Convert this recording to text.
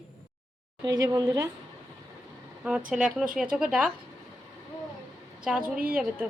এই যে বন্ধুরা, আমার ছেলে এখনও শুয়ে আছে, ওকে ডাক, চা জুড়িয়ে যাবে তো।